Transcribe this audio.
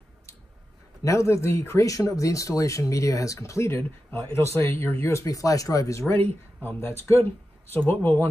Now that the creation of the installation media has completed, it'll say your USB flash drive is ready. That's good. So what we'll want